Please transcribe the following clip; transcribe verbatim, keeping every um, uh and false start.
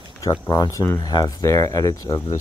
Chuck Bronson have their edits of the